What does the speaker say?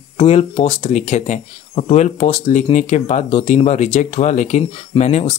12 post लिखे थे और 12 पोस्ट लिखने के बाद 2-3 बार रिजेक्ट हुआ, लेकिन मैंने उस